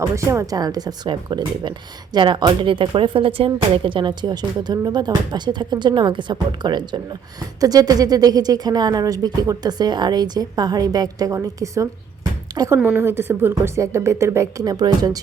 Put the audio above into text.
অবশ্যই আমার চ্যানেলটি সাবস্ক্রাইব করে দিবেন। যারা অলরেডি তা করে ফেলেছেন তাদেরকে জানাচ্ছি অসংখ্য ধন্যবাদ আমার পাশে থাকার জন্য, আমাকে সাপোর্ট করার জন্য। তো যেতে যেতে দেখি যে এখানে আনারস বিক্রি করতেছে, আর এই যে পাহাড়ি ব্যাগ ট্যাগ অনেক কিছু। এখন মনে হইতেছে ভুল করছি, একটা বেতের ব্যাগ কিনা প্রয়োজন।